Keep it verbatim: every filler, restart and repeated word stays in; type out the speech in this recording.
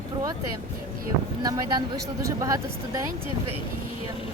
Проти. І на Майдан вийшло дуже багато студентів і.